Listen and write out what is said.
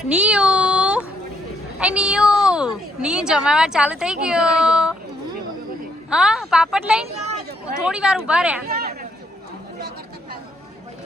નિયુ, એ નિયુ, નિયુ, જમણવાર ચાલુ થઈ ગયો. હા, પાપડ લઈને થોડી વાર ઉભા રહ્યા.